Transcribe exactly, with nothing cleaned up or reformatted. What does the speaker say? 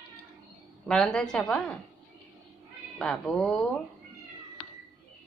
বারান্দায় যাবা বাবু?